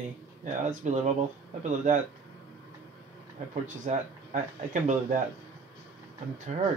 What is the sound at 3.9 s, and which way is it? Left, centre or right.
Speech, right.